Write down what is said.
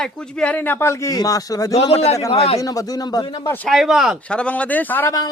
কুচবিহারি নেপাল গির। মাশাআল্লাহ ভাই, 2 নম্বরটা দেখান ভাই, 2 নম্বর, 2 নম্বর। 2 নম্বর সাহিওয়াল। সারা বাংলাদেশ। সারা।